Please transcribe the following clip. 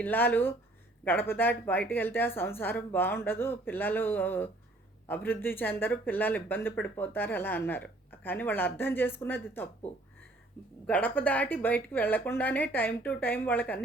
ఇల్లాలు గడప దాటి బయటకు వెళ్తే ఆ సంసారం బాగుండదు, పిల్లలు అభివృద్ధి చెందరు, పిల్లలు ఇబ్బంది పడిపోతారు అలా అన్నారు. కానీ వాళ్ళు అర్థం చేసుకున్నది తప్పు. గడప దాటి బయటికి వెళ్ళకుండానే time to time వాళ్ళకి అన్ని.